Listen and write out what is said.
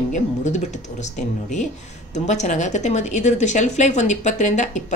ನಿಮಗೆ ಮುರಿದುಬಿಟ್ಟು ತೋರಿಸ್ತೀನಿ ನೋಡಿ, ತುಂಬ ಚೆನ್ನಾಗಾಗುತ್ತೆ. ಮತ್ತು ಇದ್ರದ್ದು ಶೆಲ್ಫ್ ಲೈಫ್ ಒಂದು 20ರಿಂದ